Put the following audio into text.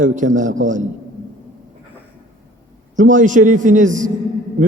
Ev kemâ kâl. Cuma-i Şerifiniz.